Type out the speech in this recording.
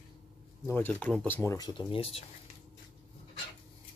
Давайте откроем, посмотрим, что там есть.